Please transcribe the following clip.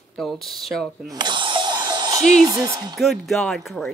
They'll show up in the middle. Jesus, good God, Christ.